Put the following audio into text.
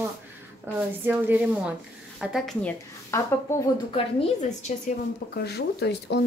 сделали ремонт. А так нет. А по поводу карниза, сейчас я вам покажу. То есть он